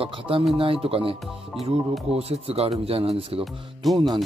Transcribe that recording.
固めないとかね、いろいろこう説があるみたいなんですけど、どうなんで